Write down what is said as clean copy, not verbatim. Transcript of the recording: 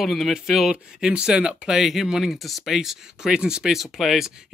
In the midfield, him setting up play, him running into space, creating space for players.